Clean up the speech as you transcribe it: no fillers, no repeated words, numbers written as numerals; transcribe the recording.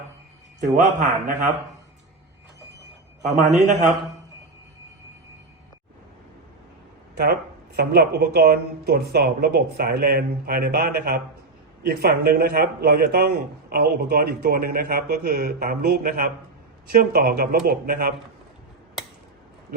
ถือว่าผ่านนะครับ ประมาณนี้นะครับ ครับสำหรับอุปกรณ์ตรวจสอบระบบสายแลนภายในบ้านนะครับ อีกฝั่งหนึ่งนะครับ เราจะต้องเอาอุปกรณ์อีกตัวหนึ่งนะครับ ก็คือตามรูปนะครับ เชื่อมต่อกับระบบนะครับ